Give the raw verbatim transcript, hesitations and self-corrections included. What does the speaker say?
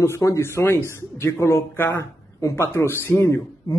Condições de colocar um patrocínio.